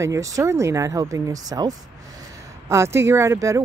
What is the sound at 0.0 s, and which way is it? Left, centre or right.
Speech, centre.